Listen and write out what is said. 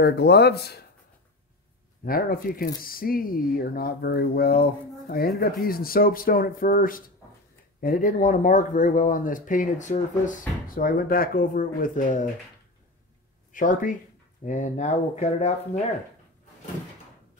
Pair of gloves. And I don't know if you can see or not very well. I ended up using soapstone at first, and it didn't want to mark very well on this painted surface, so I went back over it with a Sharpie, and now we'll cut it out from there.